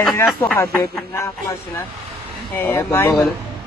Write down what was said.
Birine soka diyor, birine başına. Maymun.